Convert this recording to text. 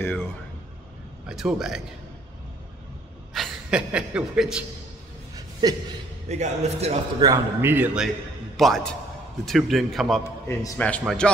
My tool bag, which it got lifted off the ground immediately, but the tube didn't come up and smash my jaw.